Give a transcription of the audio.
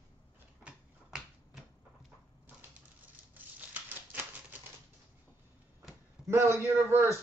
Metal Universe,